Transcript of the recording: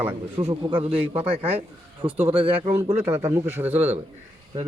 লাগবে। শোষক পোকা যদি এই পাতায় খায়, সুস্থ পাতায় যে আক্রমণ করলে তাহলে তার মুখের সাথে চলে যাবে।